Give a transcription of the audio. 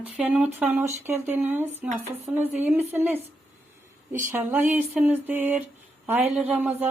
Latife'nin mutfağına hoş geldiniz. Nasılsınız? İyi misiniz? İnşallah iyisinizdir. Hayırlı Ramazan.